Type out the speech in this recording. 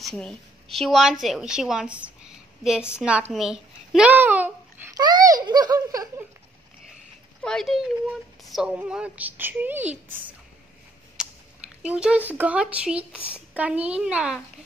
Me. She wants it. She wants this, not me. No! Hi! No, no. Why do you want so much treats? You just got treats kanina.